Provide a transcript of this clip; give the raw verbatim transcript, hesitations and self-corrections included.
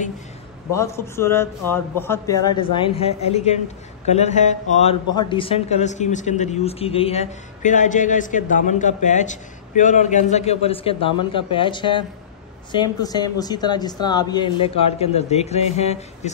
बहुत खूबसूरत और बहुत प्यारा डिज़ाइन है, एलिगेंट कलर है और बहुत decent colour scheme इसके अंदर यूज़ की गई है। फिर आ जाएगा इसके दामन का patch, pure organza के ऊपर इसके दामन का पैच है, same to same उसी तरह जिस तरह आप ये इनले कार्ड के अंदर देख रहे हैं।